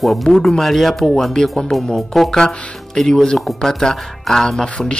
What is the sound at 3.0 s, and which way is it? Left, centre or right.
Speech, centre.